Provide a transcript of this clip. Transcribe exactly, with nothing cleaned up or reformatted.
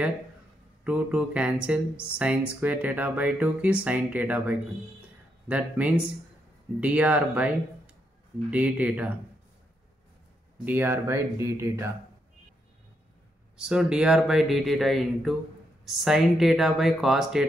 Two two cancel, sine square theta by టూకి sine theta by two. That means dr by d theta, dr by d theta. So dr by d theta into sine theta by cos theta.